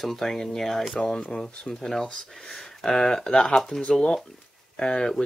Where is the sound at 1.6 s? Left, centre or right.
Left.